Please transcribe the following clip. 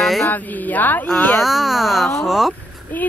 Nawija i jedno. A, hop. I